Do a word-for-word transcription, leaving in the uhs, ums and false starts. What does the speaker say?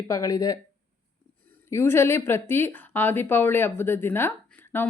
ದೀಪಗಳಿದೆ. Usually ಪ್ರತಿ ಆ ದೀಪಾವಳಿ ಹಬ್ಬದ ದಿನ ನಾವು.